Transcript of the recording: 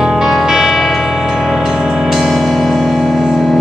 (no speech)